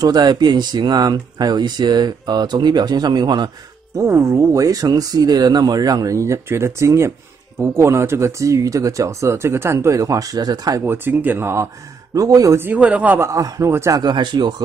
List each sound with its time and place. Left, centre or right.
0.0 s speech: right
3.9 s speech: right
10.8 s speech: right
12.1 s speech: right
12.5 s speech: right
13.2 s speech: right
13.9 s speech: right